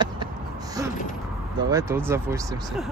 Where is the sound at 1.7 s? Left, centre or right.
Centre.